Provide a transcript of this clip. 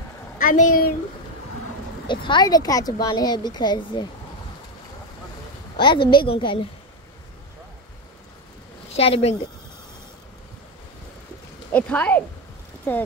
I mean, it's hard to catch a bonnethead because, well, that's a big one, kind of. She had to bring it. It's hard to